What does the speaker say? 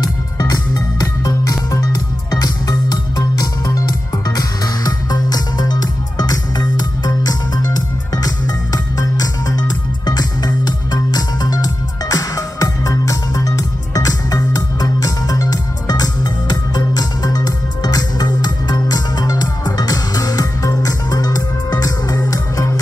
(no speech)